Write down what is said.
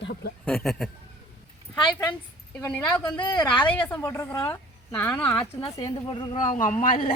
Hi friends, இப்போ நிலாவுக்கு வந்து ராதை வேஷம் போட்டிருக்கிறோம். நானும் ஆச்சும் தான் சேர்ந்து போட்டிருக்கிறோம். அவங்க அம்மா இல்லை.